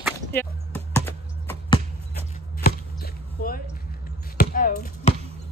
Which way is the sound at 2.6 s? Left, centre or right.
Left.